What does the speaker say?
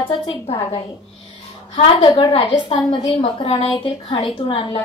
एक भाग आहे. हा दगड राजस्थानमधील मकराणा येथील खाणीतून आणला.